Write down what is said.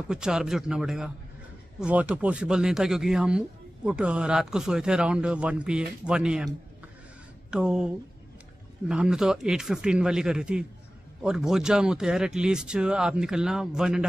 आपको 4 बजे उठना पड़ेगा। वो तो पॉसिबल नहीं था क्योंकि हम रात को सोए थे around 1 PM, 1 AM। तो हमने तो 8:15 वाली करी थी और बहुत जाम होता है यार। एटलीस्ट आप निकलना 1.5।